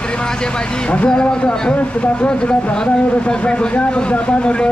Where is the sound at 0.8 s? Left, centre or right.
Left.